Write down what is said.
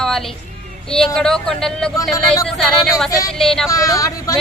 కావాలి. ఎక్కడో కొండల్లో గుట్టల్లో అయితే సరైన వసతి లేనప్పుడు.